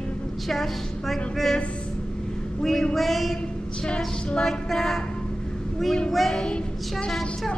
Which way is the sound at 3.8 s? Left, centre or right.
Left.